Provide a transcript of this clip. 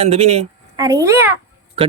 എന്ത് മീന്? അറിയില്ല.